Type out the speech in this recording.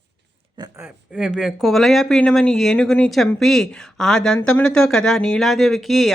కువలయాపీడమని ఏనుగుని చంపి ఆ దంతములతో కదా నీలాదేవికి